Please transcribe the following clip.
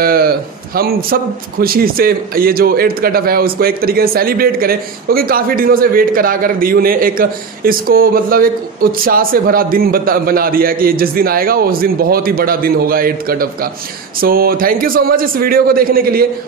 हम सब खुशी से ये जो 8th cut off है उसको एक तरीके से सेलिब्रेट करें, क्योंकि काफ़ी दिनों से वेट करा कर DU ने एक इसको मतलब एक उत्साह से भरा दिन बना दिया है कि जिस दिन आएगा उस दिन बहुत ही बड़ा दिन होगा 8th cut off का। So thank you so much इस वीडियो को देखने के लिए।